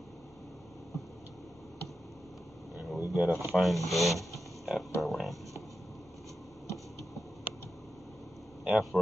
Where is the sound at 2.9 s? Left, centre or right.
Centre.